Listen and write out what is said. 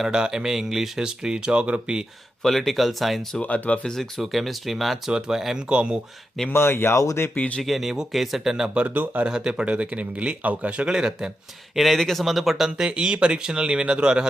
Kannada, MA English, history, geography, political science ಅಥವಾ physics, chemistry, maths ಅಥವಾ M.Com, ನಿಮ್ಮ ಯಾವುದೇ ಪಿಜಿಗೆ ನೀವು ಕೆಸೆಟನ್ನು ಬರೆದು ಅರ್ಹತೆ ಪಡೆಯೋದಕ್ಕೆ ನಿಮಗೆ ಇಲ್ಲಿ ಅವಕಾಶಗಳಿರುತ್ತೆ. ಇನ್ನು ಇದಕ್ಕೆ ಸಂಬಂಧಪಟ್ಟಂತೆ ಈ ಪರೀಕ್ಷೆನಲ್ಲಿ ನೀವೇನಾದರೂ ಅರ್ಹತೆ.